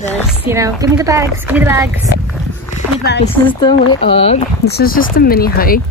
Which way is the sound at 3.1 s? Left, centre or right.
Left.